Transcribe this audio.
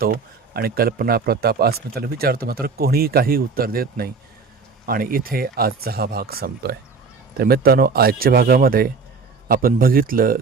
आणि कल्पना, प्रताप, अस्मिताला विचारतो, मात्र कोणीही काही उत्तर देत नाही आणि इथे आजचा हा भाग संपतोय. तर मित्रांनो, आजच्या भागामध्ये आपण बघितलं.